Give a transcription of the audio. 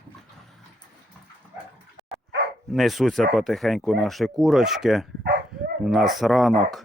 Несуться потихеньку наші курочки. У нас ранок.